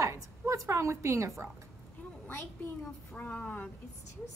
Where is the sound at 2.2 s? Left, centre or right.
Left.